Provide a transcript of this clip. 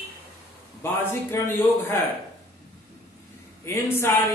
बाजीकरण योग है। इन सारी।